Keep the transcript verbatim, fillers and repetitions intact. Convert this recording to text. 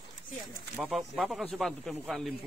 Siap. Bapak, Bapak kan su bantu pemukaan limpu.